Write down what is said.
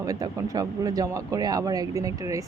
হবে, তখন সবগুলো জমা করে আবার একদিন একটা।